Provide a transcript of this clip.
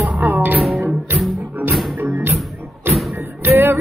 Very.